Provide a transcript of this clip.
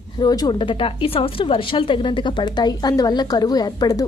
రోజు ఉండదట. ఈ సంవత్సరం వర్షాలు తగినంతగా పడతాయి. అందువల్ల కరువు ఏర్పడదు.